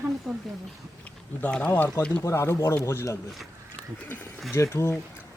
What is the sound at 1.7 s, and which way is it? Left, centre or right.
Speech, left.